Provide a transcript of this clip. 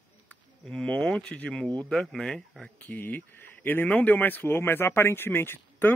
Um monte de muda, né, aqui. Ele não deu mais flor, mas aparentemente